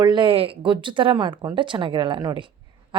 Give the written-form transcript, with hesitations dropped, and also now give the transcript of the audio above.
ಒಳ್ಳೆ ಗೊಜ್ಜು ಥರ ಮಾಡಿಕೊಂಡ್ರೆ ಚೆನ್ನಾಗಿರಲ್ಲ ನೋಡಿ.